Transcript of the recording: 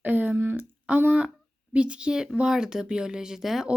Ama bitki vardı biyolojide.